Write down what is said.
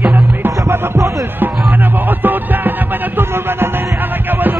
In a speech about my brothers, and I was also down, and when I turn around a lady, I like I was.